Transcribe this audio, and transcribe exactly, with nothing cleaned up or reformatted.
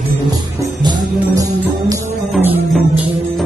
Rama Rama.